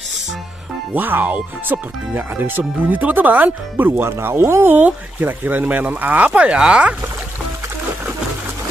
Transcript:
Wow, sepertinya ada yang sembunyi teman-teman, berwarna ungu. Kira-kira ini mainan apa ya?